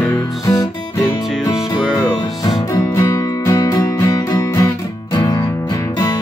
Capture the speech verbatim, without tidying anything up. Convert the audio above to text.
Newts into squirrels.